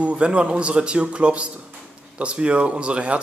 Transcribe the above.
Wenn du an unsere Tür klopfst, dass wir unsere Herzen